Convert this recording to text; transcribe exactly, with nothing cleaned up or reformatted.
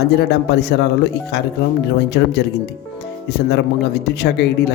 Manjira dam పరిసరాలలో ఈ కార్యక్రమం నిర్వహించడం జరిగింది. ఈ సందర్భంగా విద్యుత్ శాఖ ఈడీ.